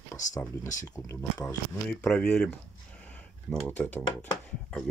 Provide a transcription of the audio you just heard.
Поставлю на секунду на паузу. Ну и проверим на вот этом вот.